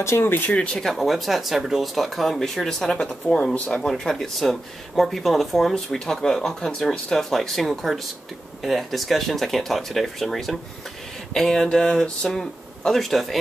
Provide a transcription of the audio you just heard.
Watching, be sure to check out my website, cyberduelist.com. Be sure to sign up at the forums. I want to try to get some more people on the forums. We talk about all kinds of different stuff like single card discussions. I can't talk today for some reason. And some other stuff.